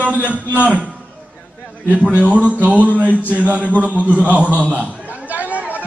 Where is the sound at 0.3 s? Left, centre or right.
Right.